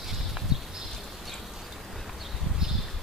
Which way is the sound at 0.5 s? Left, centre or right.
Centre.